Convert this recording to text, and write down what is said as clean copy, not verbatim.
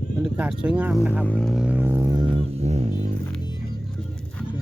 บรรยากาศสวยงามนะครับ